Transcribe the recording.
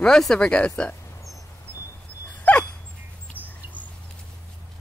Rosa rugosa.